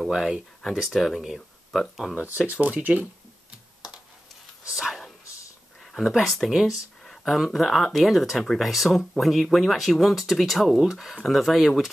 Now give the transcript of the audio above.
Away and disturbing you. But on the 640G, silence. And the best thing is that at the end of the temporary basal, when you actually wanted to be told, and the Veyer would